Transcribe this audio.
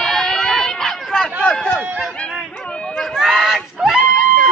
Go, go, go!